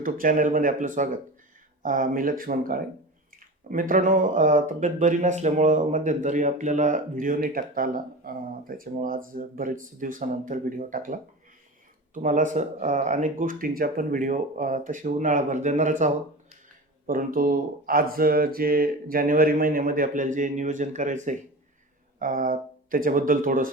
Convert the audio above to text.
YouTube चॅनलमध्ये आपलं स्वागत. मी लक्ष्मण काळे. मित्रांनो, तब्येत बरी नसल्यामुळं मध्यंतरी आपल्याला व्हिडिओ नाही टाकता आला. त्याच्यामुळं आज बरेच दिवसानंतर व्हिडिओ टाकला. तुम्हाला असं अनेक गोष्टींचे आपण व्हिडिओ तसे उन्हाळाभर देणारच आहोत, परंतु आज जे जानेवारी महिन्यामध्ये आपल्याला जे नियोजन करायचं आहे त्याच्याबद्दल थोडंसं.